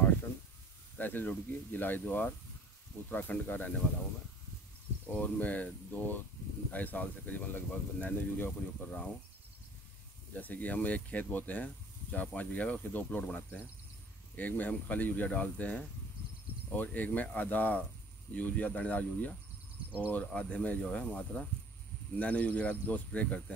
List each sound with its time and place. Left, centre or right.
0.9 s speech: left
5.0 s speech: left
10.3 s speech: left